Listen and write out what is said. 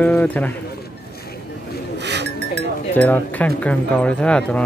Thế này. Chỉ là khăn cần cầu đi thế là tụi nó.